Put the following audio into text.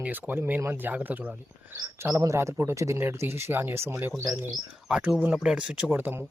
చేసుకోవాలి. మెయిన్ మనం జాగ్రత్త చూడాలి. చాలామంది రాత్రిపూట వచ్చి దీన్ని తీసేసి ఆన్ చేస్తాము, లేకుంటే దాన్ని ఆ ట్యూబ్ ఉన్నప్పుడు అటు స్విచ్ కొడతాము.